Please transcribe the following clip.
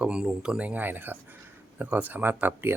บำรุงต้นได้ง่ายนะครับ แล้วก็สามารถปรับเปลี่ยน